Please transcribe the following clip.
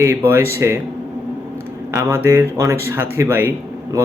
এই বয়সে আমাদের অনেক সাথী ভাই।